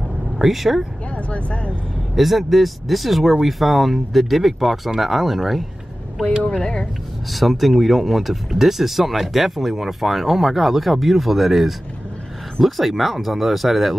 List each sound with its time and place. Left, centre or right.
0.4 s speech: centre
1.1 s speech: left
2.1 s speech: centre
6.4 s speech: left
7.3 s speech: centre